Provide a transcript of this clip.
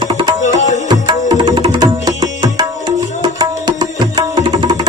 গাহিব।